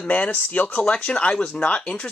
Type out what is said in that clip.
Man of Steel collection. I was not interested.